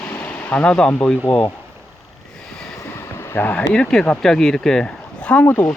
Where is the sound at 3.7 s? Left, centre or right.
Centre.